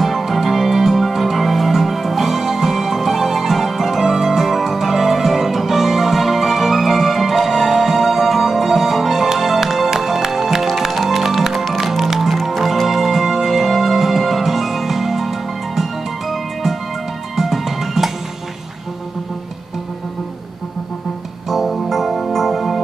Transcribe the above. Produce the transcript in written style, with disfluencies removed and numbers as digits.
(no speech)